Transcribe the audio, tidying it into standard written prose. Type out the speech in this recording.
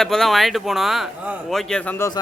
இப்போ தான் வாங்கிட்டு போனோம். ஓகே, சந்தோஷம்.